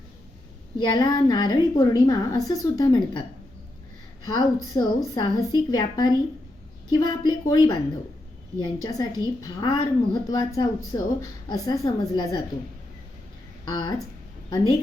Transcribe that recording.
याला नारळी पौर्णिमा असं सुद्धा म्हणतात. हा उत्सव साहसिक व्यापारी किंवा आपले कोळी बांधव यांच्यासाठी फार महत्त्वाचा उत्सव असा समजला जातो. आज अनेक.